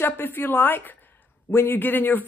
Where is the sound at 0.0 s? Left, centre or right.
Left.